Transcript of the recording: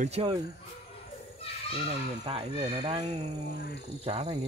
Chơi. Cây này hiện tại giờ nó đang cũng chả thành.